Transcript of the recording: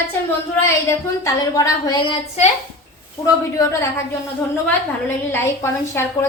পাচ্ছেন বন্ধুরা, এই দেখুন তালের বড়া হয়ে গেছে। পুরো ভিডিওটা দেখার জন্য ধন্যবাদ। ভালো লাগলে like, comment, share করে।